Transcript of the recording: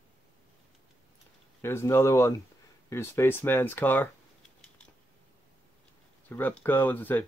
Here's another one. Here's Faceman's car. It's a replica. What does it say?